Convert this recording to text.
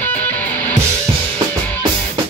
(no speech)